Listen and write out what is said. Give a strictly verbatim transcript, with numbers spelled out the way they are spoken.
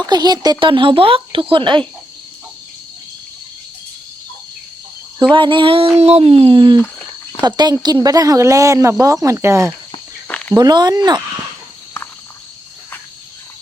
ก็เฮ็ดแต่ตอนเฮาบอกทุกคนเอ้ย คือว่าในเฮางม เขาแต่งกินไปได้เฮาก็แล่นมาบอกมันก็ บ่ร้อนเนาะ